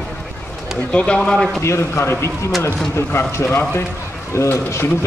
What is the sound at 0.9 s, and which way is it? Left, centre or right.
Speech, centre.